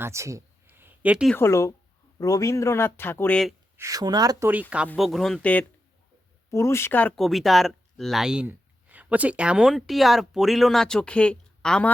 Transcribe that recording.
আছে। এটি হলো রবীন্দ্রনাথ ঠাকুরের সোনার তরী কাব্যগ্রন্থের পুরস্কার কবিতার লাইন। বলছে, এমনটি আর পড়িল না চোখে আমার।